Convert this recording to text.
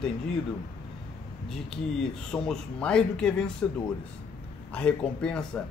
Entendido de que somos mais do que vencedores. A recompensa.